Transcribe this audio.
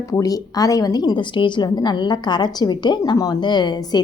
புளி அதை வந்து இந்த ஸ்டேஜில் வந்து நல்லா கரைச்சி விட்டு நம்ம வந்து.